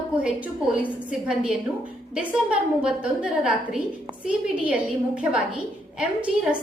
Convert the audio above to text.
ಹೆಚ್ಚು ಪೊಲೀಸ್ ಸಿಬ್ಬಂದಿಯನ್ನು ಡಿಸೆಂಬರ್ 31ರ ರಾತ್ರಿ ಸಿಬಿಡಿಯಲ್ಲಿ, ಮುಖ್ಯವಾಗಿ ಎಂಜಿ ರಸ್ತೆ.